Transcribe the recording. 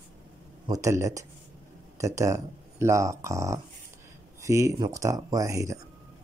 مثلث تتلاقى في نقطة واحدة.